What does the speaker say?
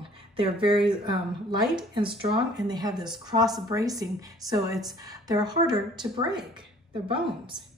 They're very light and strong, and they have this cross bracing, so they're harder to break their bones.